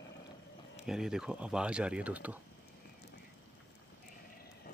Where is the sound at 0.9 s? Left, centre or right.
Centre.